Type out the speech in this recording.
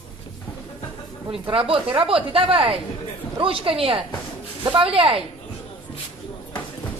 Оленька, работай, работай, давай! Ручками! Добавляй!